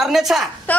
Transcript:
मारने छा।